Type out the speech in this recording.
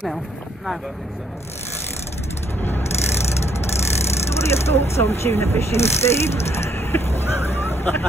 No. No. So what are your thoughts on tuna fishing, Steve?